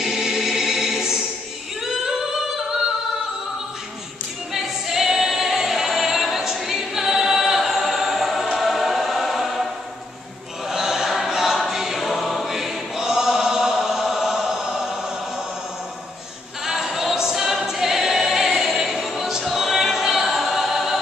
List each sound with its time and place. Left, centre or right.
0.0 s choir: centre
1.8 s singing: centre
4.6 s music: centre
10.7 s choir: centre
16.6 s choir: centre